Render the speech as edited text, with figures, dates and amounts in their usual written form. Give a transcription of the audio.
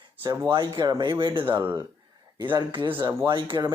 செவ்வாய்க்கிழமை வேண்டுதல். இதற்கு செவ்வாய்க்கிழமை.